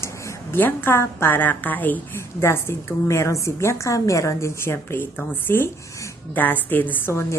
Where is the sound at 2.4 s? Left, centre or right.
Left.